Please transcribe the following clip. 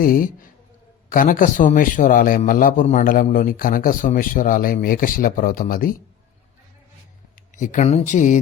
కనక సోమేశ్వర ఆలయం, మల్లాపూర్ మండలంలోని కనక సోమేశ్వర ఆలయం ఏకశిల పర్వతం అది. ఇక్కడ నుంచి